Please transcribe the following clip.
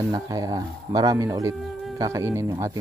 Na kaya marami na ulit kakainin yung ating.